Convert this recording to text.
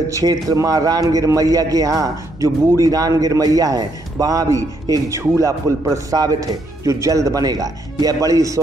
क्षेत्र मां रानगिर मैया के यहाँ जो बूढ़ी रानगिर मैया है, वहाँ भी एक झूला पुल प्रस्तावित है जो जल्द बनेगा। यह बड़ी।